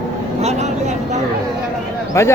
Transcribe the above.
ভাইজান।